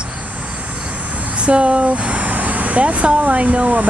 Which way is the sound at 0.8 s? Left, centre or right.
Right.